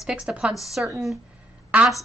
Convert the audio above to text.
Fixed upon certain aspects.